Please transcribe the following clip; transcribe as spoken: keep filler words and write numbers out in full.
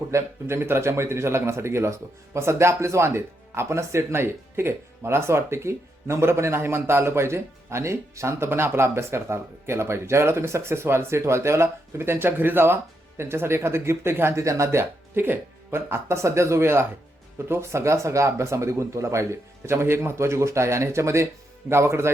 कुठल्या तुमच्या मित्राच्या मैत्रिणीच्या लग्नासाठी गेलो असतो. पण सध्या आपलेच वांदे आहेत, आपणच सेट नाही आहे. ठीक आहे. मला असं वाटतं की नम्रपणे नाही म्हणता आलं पाहिजे आणि शांतपणे आपला अभ्यास करता केला पाहिजे. ज्यावेळेला तुम्ही सक्सेस व्हाल, सेट व्हाल, त्यावेळेला तुम्ही त्यांच्या घरी जावा, त्यांच्यासाठी एखादं गिफ्ट घ्या आणि ते त्यांना द्या. ठीक आहे. पण आत्ता सध्या जो वेळ आहे तो तो सगळा सगळा अभ्यासामध्ये गुंतवला पाहिजे. त्याच्यामुळे ही एक महत्त्वाची गोष्ट आहे. आणि ह्याच्यामध्ये गावाकडे जायचं.